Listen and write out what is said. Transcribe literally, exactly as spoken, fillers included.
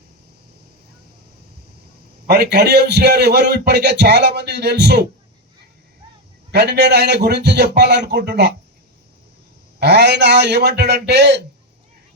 మరి కడియం శ్రీహరి ఎవరు ఇప్పటికే చాలా మందికి తెలుసు, కానీ నేను ఆయన గురించి చెప్పాలనుకుంటున్నా. ఆయన ఏమంటాడంటే.